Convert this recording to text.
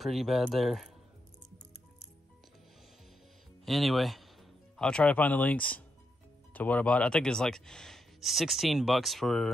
Pretty bad there. Anyway, I'll try to find the links to what I bought. I think it's like 16 bucks for